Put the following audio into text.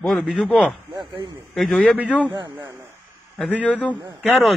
બોલો, બીજું કહો. ના, કઈ નહીં. કઈ જોઈએ બીજું? ના ના ના. નથી જોઈતું? ક્યાં રહો?